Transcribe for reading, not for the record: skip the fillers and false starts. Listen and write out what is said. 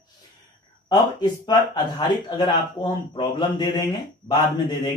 अब इस पर आधारित अगर आपको हम प्रॉब्लम दे देंगे, बाद में दे देंगे।